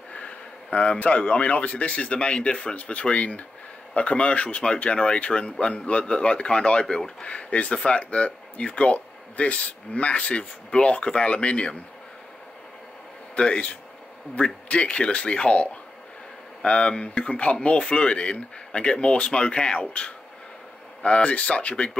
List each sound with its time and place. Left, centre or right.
0.1 s speech: left
13.4 s speech: left